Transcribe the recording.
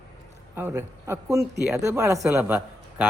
ಅವರು ಆ ಕುಂತಿ ಅದು ಭಾಳ ಸುಲಭ.